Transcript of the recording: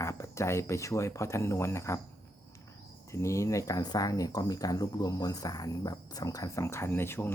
ปัจจัยไปช่วยพ่อท่านนวลนะครับ ทีนี้ในการสร้างเนี่ยก็มีการรวบรวมมวลสารแบบสำคัญสำคัญในช่วง